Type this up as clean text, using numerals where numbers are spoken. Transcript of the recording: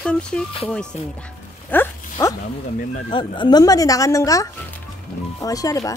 조금씩 크고 있습니다. 어? 어? 나무가 몇 마디 몇 마리 나갔는가? 시아리 봐.